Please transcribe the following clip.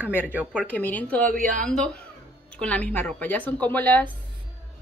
Cambiar yo, porque miren, todavía ando con la misma ropa. Ya son como las